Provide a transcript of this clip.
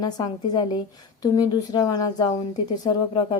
सांगते झाले, तुम्ही दुसऱ्या वनात जाऊन तिथे सर्व प्रकारची.